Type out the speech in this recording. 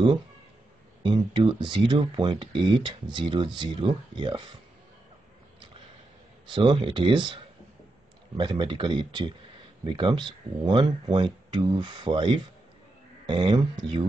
Into 0.800 F. So it is mathematically it becomes 1.25 mu.